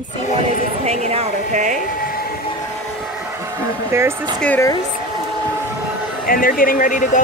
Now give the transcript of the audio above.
C1 is just hanging out, okay? There's the scooters. And they're getting ready to go.